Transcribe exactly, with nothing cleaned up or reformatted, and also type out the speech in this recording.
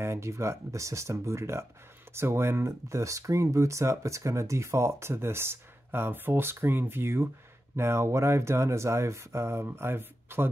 And you've got the system booted up. So when the screen boots up, it's gonna default to this um, full screen view. Now what I've done is I've, um, I've plugged